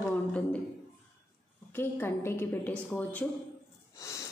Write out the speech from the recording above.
బాగుంటుంది. ఓకే, కంటికి పెట్టేసుకోవచ్చు.